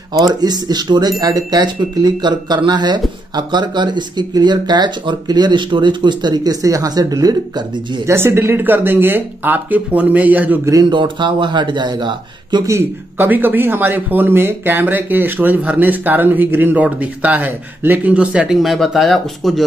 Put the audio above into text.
और इस storage and cache पे क्लिक करना है और कर कर इसकी क्लियर कैच और क्लियर स्टोरेज को इस तरीके से यहाँ से डिलीट कर दीजिए। जैसे डिलीट कर देंगे आपके फोन में यह जो ग्रीन डॉट था वह हट जाएगा, क्योंकि कभी कभी हमारे फोन में कैमरे के स्टोरेज भरने के कारण भी ग्रीन डॉट दिखता है, लेकिन जो सेटिंग मैं बताया उसको।